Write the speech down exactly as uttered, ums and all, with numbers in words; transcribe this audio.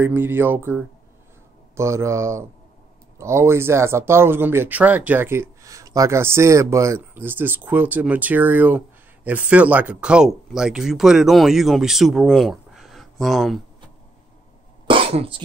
Mediocre, but uh, always ask. I thought it was gonna be a track jacket, like I said, but it's this quilted material. It felt like a coat. Like if you put it on, you're gonna be super warm. Um, excuse